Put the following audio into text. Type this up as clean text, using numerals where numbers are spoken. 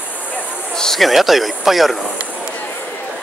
すげえな、屋台がいっぱいあるな。